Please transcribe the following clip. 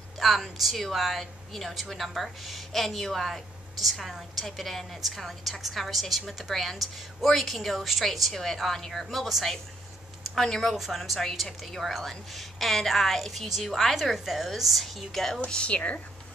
To a number, and you just kind of like type it in. It's kind of like a text conversation with the brand, or you can go straight to it on your mobile site, on your mobile phone. I'm sorry, you type the URL in, and if you do either of those, you go here.